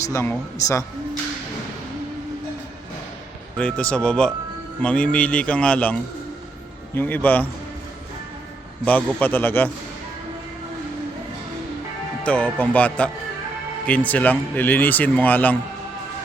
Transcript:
Lang oh, isa. Rito sa baba. Mamimili ka nga lang. Yung iba, bago pa talaga. Ito oh, pambata. 15 lang. Lilinisin mo nga lang.